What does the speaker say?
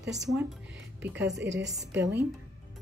This one because it is spilling.